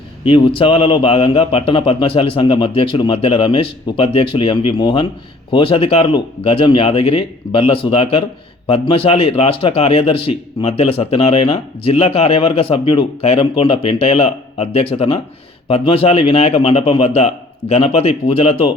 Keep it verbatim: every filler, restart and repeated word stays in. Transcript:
ఈ ఉత్సవాలలో భాగంగా పట్టణ పద్మశాలి సంఘం అధ్యక్షుడు మద్దెల రమేష్, ఉపాధ్యక్షులు ఎంవి మోహన్, కోశాధికారులు గజం యాదగిరి, బల్ల సుధాకర్, పద్మశాలి రాష్ట్ర కార్యదర్శి మద్దెల సత్యనారాయణ, జిల్లా కార్యవర్గ సభ్యుడు కైరంకొండ పెంటయ్యల అధ్యక్షతన పద్మశాలి వినాయక మండపం వద్ద గణపతి పూజలతో.